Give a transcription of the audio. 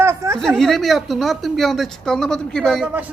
Kızım hile mi yaptın? Ne yaptın bir anda çıktı anlamadım ki ben.